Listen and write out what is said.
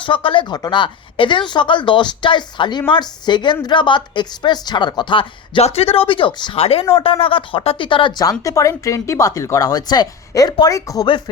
সকালে ঘটনা। এদিন সকাল 10টায় শালিমার সেকেন্দ্রাবাদ এক্সপ্রেস ছাড়ার কথা। যাত্রীদের অভিযোগ, 9:30 নাগাদ হঠাৎই তারা জানতে পারেন ট্রেনটি বাতিল করা হয়েছে। এরপরই ক্ষোভে।